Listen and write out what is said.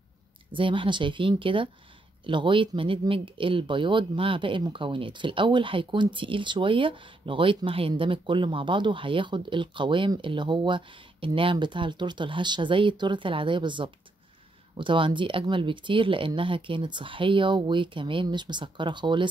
زي ما إحنا شايفين كده لغاية ما ندمج البياض مع باقي المكونات. في الأول هيكون تقيل شوية لغاية ما هيندمج كله مع بعضه وهياخد القوام اللي هو الناعم بتاع التورتة الهشه زي التورتة العادية بالظبط. وطبعا دي أجمل بكتير لأنها كانت صحية وكمان مش مسكره خالص.